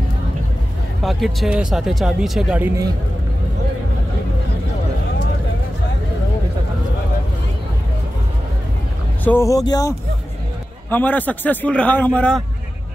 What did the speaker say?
પાકીટ છે, સાથે ચાબી છે ગાડીની. सो हो गया हमारा, सक्सेसफुल रहा हमारा।